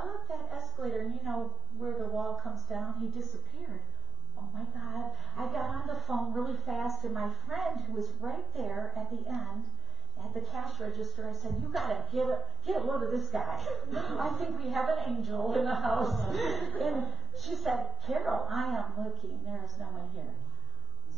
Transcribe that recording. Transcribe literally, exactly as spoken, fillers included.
Up that escalator, and you know where the wall comes down, he disappeared. Oh my God. I got on the phone really fast, and my friend who was right there at the end, at the cash register, I said, you gotta get a, get a load of this guy. I think we have an angel in the house. And she said, Carol, I am looking. There is no one here.